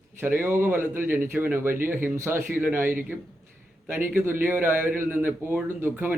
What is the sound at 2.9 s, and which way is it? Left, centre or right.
Speech, right.